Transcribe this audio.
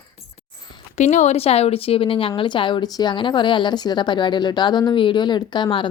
പിന്നെ ഓര് ചായ കുടിച്ച്, പിന്നെ ഞങ്ങൾ ചായ കുടിച്ച്, അങ്ങനെ കുറേ അല്ലറ ചില്ലറ പരിപാടികൾ കേട്ടോ. അതൊന്നും വീഡിയോയിൽ എടുക്കാൻ മറന്നു.